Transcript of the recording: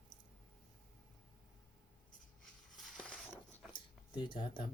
Te ca